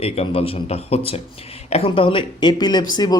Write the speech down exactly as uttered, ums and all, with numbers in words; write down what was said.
এই কনভালশনটা হচ্ছে। এখন তাহলে এপিলেপসি।